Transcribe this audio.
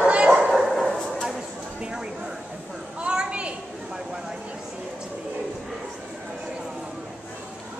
I was very hurt at first by what I perceived to be.